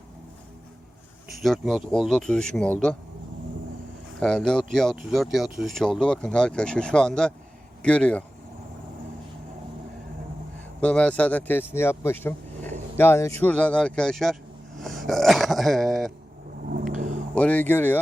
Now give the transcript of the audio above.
34 mü oldu, 33 mü oldu? Herhalde ya 34 ya 33 oldu. Bakın arkadaşlar, şu anda görüyor. Bunu ben zaten testini yapmıştım. Yani şuradan arkadaşlar orayı görüyor.